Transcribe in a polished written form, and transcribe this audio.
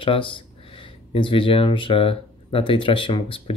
Czas, więc wiedziałem, że na tej trasie mogę spodziewać.